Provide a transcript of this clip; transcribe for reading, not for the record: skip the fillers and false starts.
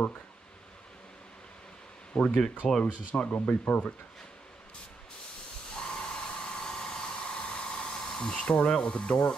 Or to get it close. It's not going to be perfect. We'll start out with a dark.